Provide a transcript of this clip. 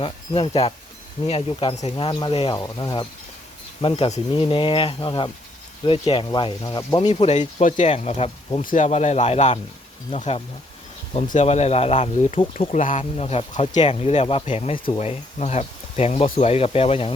เนื่องจากมีอายุการใช้งานมาแล้วนะครับ มันก็สิมีแน่นะครับเลยแจ้งไว้นะครับบ่มีผู้ใดบ่แจ้งนะครับ ผมเชื่อว่าหลายๆร้านนะครับ ผมเชื่อว่าหลายๆร้านหรือทุกๆร้านนะครับ เขาแจ้งอยู่แล้วว่าแผงไม่สวยนะครับ แผงบ่สวยก็แปลว่าหยัง